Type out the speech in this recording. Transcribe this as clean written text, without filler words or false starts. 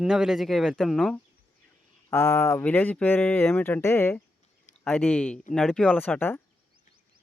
చిన్న విలేజ్కి వెళ్తున్నాను. ఆ విలేజ్ పేరు ఏమిటంటే అది నడిపి వలసట.